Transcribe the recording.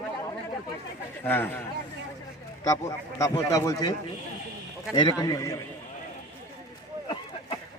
হ্যাঁ, তাপস দা বলছে এরকমই হয়ে যাবে।